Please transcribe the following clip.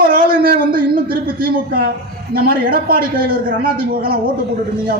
ஆளுமே வந்து இன்னும் திருப்பி திமுக இந்த மாதிரி எடப்பாடி கையில் இருக்கிற அண்ணா திமுக ஓட்டு போட்டுட்டு இருந்தீங்க.